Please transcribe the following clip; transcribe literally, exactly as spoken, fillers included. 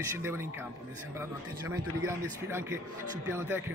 Scendevano in campo. Mi è sembrato un atteggiamento di grande spirito anche sul piano tecnico.